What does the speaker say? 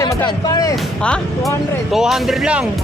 Magkano? Pare, Ha? 200. 200 lang.